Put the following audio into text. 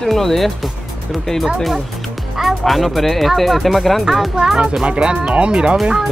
Uno de estos, creo que ahí lo tengo. Ah, no, pero este es más grande, ¿eh? No, este es más grande. No, mira, ve.